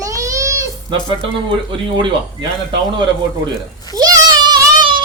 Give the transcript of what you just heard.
എന്നാ പെട്ടെന്ന് ഒരുങ്ങി ഓടി വാ. ഞാൻ ടൗൺ വരെ പോയിട്ട് ഓടി വരാം.